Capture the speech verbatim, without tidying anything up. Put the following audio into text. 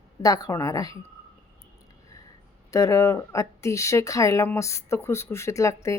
दाखवणार आहे. तर अतिशय खायला मस्त खुसखुशीत लागते.